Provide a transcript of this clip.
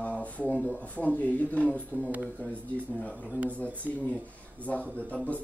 фонду. А фонд є єдиною установою, яка здійснює організаційні заходи та